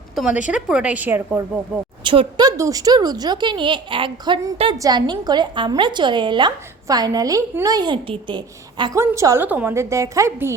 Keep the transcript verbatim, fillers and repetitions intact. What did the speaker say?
তোমাদের সাথে পুরোটাই শেয়ার করব। ছোট্ট দুষ্টু রুদ্রকে নিয়ে এক ঘন্টা জার্নি করে আমরা চলে এলাম ফাইনালি নৈহাটিতে। এখন চলো তোমাদের দেখায় ভিড়।